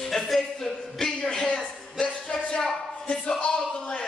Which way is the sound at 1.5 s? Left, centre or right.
Left.